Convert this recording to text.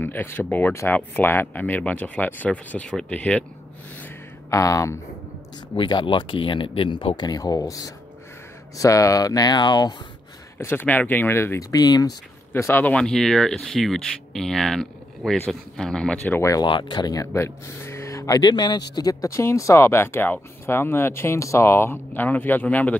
Extra boards out flat. I made a bunch of flat surfaces for it to hit. We got lucky and it didn't poke any holes. So now it's just a matter of getting rid of these beams. This other one here is huge and weighs, I don't know how much, it'll weigh a lot cutting it, but I did manage to get the chainsaw back out. Found the chainsaw. I don't know if you guys remember the